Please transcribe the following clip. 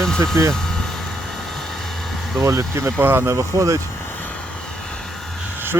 Принципі, доволі таки непогано виходить.